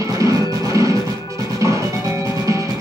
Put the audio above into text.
(no speech)